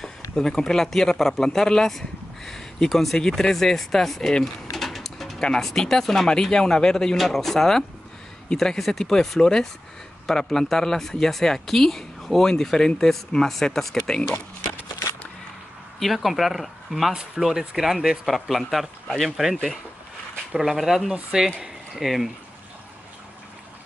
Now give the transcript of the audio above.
Pues me compré la tierra para plantarlas y conseguí tres de estas canastitas, una amarilla, una verde y una rosada. Y traje ese tipo de flores para plantarlas ya sea aquí o en diferentes macetas que tengo. Iba a comprar más flores grandes para plantar allá enfrente, pero la verdad no sé.